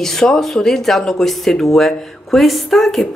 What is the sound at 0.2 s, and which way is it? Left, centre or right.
Speech, centre.